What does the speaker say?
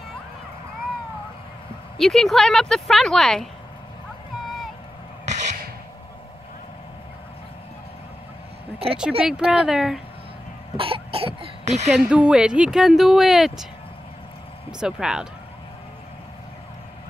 You can climb up the front way. Look at your big brother. He can do it. He can do it. I'm so proud.